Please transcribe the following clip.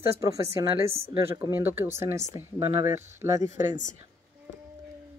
Estas profesionales les recomiendo que usen este. Van a ver la diferencia.